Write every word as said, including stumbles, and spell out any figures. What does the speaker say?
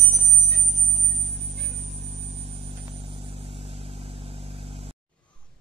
(no speech)